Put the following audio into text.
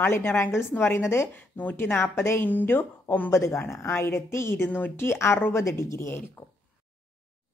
All inner angles എന്ന് പറയുന്നത് 140 into 9 കാണുക, 1260 ഡിഗ്രി ആയിരിക്കും.